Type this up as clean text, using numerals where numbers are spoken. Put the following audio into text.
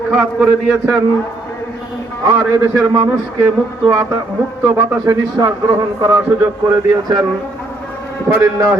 খাত করে দিয়েছেন, আর এদেশের মানুষকে মুক্ত বাতাসে নিঃশ্বাস গ্রহণ করার সুযোগ করে দিয়েছেন। ফালিল্লাহ।